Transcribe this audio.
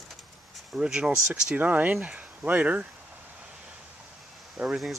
Original 69 lighter. Everything's